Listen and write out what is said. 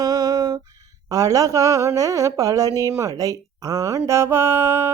அழகான பழனிமலை ஆண்டவா.